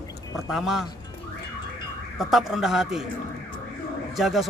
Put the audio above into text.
Pertama, tetap rendah hati, jaga.